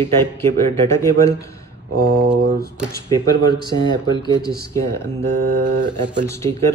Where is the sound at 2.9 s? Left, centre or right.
Centre.